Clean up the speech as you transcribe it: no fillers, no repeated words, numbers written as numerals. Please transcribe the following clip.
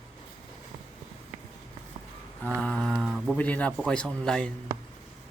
Bumili na po kayo sa online.